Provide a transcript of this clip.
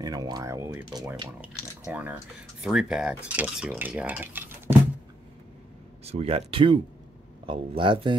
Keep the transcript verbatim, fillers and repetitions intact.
In a while. We'll leave the white one over in the corner. Three packs. Let's see what we got. So we got two, eleven.